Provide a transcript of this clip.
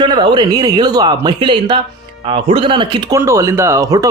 ಅವರೇ ನೀರಿಗೆ ಇಳಿದು ಆ ಮಹಿಳೆಯಿಂದ ಆ ಹುಡುಗನನ್ನ ಕಿತ್ಕೊಂಡು ಅಲ್ಲಿಂದ ಹೊರಟೋಗ್ಬಿಡ್ತಾರೆ.